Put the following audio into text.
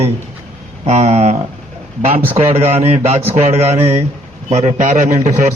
Bomb squad కానీ, dog squad కానీ, మరియు పారామిలిటరీ ఫోర్స్.